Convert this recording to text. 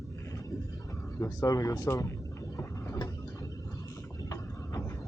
Gösterme gösterme.